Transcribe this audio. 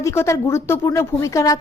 সাংবাদিকতার গুরুত্বপূর্ণ ভূমিকা।